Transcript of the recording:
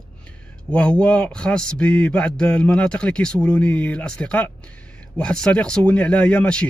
وهو خاص ببعض المناطق اللي كيسولوني الأصدقاء. واحد الصديق سولني على ياماشي.